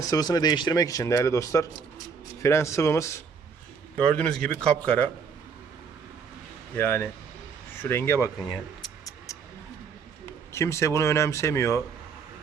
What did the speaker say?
Sıvısını değiştirmek için değerli dostlar, fren sıvımız gördüğünüz gibi kapkara. Yani şu renge bakın ya. Kimse bunu önemsemiyor.